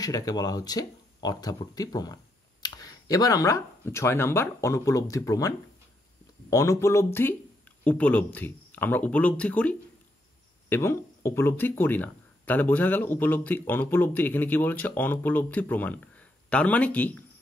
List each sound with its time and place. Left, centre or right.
0.0 s speech: centre
6.5 s speech: centre